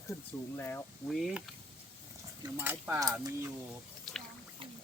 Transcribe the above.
ขึ้นสูงแล้ววิ หน่อไม้ป่ามีอยู่